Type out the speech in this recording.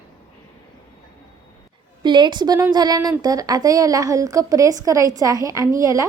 Plates बनवून झाल्यानंतर आता याला हलकं प्रेस करायचं आहे आणि याला.